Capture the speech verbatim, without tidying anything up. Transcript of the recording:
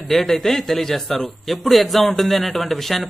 Date అయితే తెలియజేస్తారు. ఎప్పుడు ఎగ్జామ్ ఉంటుంది అనేటువంటి విషయాన్ని.